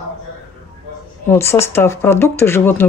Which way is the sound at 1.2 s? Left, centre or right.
Centre.